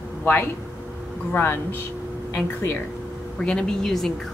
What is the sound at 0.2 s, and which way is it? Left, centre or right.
Speech, left.